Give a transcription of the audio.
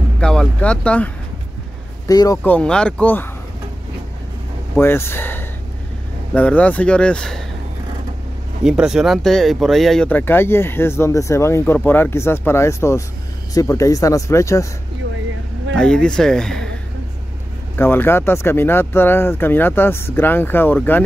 Cabalcata, tiro con arco. Pues la verdad, señores, impresionante. Y por ahí hay otra calle, es donde se van a incorporar quizás para estos. Sí, porque ahí están las flechas. Ahí dice cabalgatas, caminatas, granja orgánica.